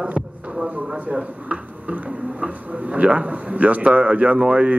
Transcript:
Ya está, ya no hay.